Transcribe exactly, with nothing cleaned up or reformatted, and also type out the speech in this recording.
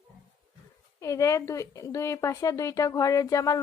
এই যে দুই দুই পাশে দুইটা ঘরের জামা।